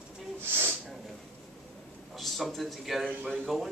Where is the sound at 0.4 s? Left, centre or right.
Right.